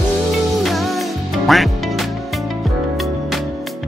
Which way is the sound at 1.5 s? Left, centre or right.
Centre.